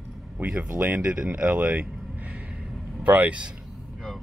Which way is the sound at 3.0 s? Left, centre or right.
Right.